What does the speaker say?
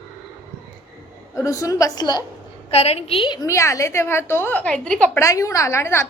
रुसून बसलं, कारण की मी आले तेव्हा तो काहीतरी कपडा घेऊन आला आणि.